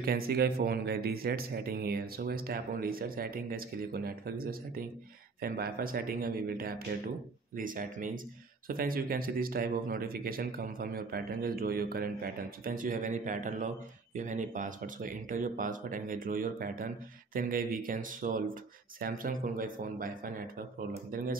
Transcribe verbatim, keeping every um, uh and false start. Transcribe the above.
You can see guys phone guys reset setting here. So guys tap on reset setting, guys click on network reset setting, then Wi-Fi setting, and we will tap here to reset means. So friends, you can see this type of notification, confirm your pattern, guys draw your current pattern. So friends, you have any pattern lock, you have any password, so enter your password and guys draw your pattern. Then guys we can solve Samsung phone by phone Wi-Fi network problem. Then guys.